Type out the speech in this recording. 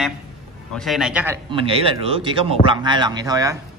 Còn xe này chắc mình nghĩ là rửa chỉ có một lần hai lần vậy thôi á.